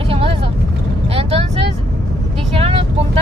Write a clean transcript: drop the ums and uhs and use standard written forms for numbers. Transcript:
Hicimos eso. Entonces dijeron los puntajes.